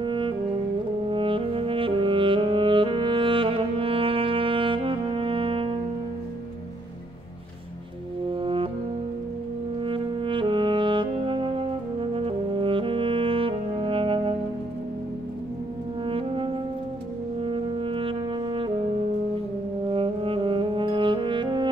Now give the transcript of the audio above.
(no speech)